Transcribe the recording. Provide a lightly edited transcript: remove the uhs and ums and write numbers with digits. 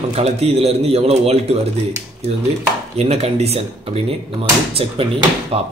கலத்தி இதிலேருந்து எவ்வளோ வோல்ட் வருது, இது வந்து என்ன கண்டிஷன் அப்படின்னு நம்ம வந்து செக் பண்ணி பார்ப்போம்.